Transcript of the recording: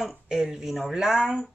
El vino blanco.